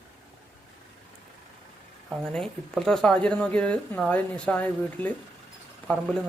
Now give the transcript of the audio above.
അങ്ങനെ ഇപ്പോഴത്തെ സാഹചര്യം നോക്കിയാൽ 4 നിസാൻ വീട്ടിൽ പറമ്പിൽ.